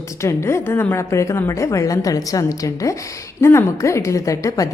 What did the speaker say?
കൊടുത്തിട്ടുണ്ട്. ഇത് അപ്പോഴേക്കും നമ്മുടെ വെള്ളം തിളച്ച് വന്നിട്ടുണ്ട്. ഇനി നമുക്ക് ഇഡ്ഡലി തട്ട്.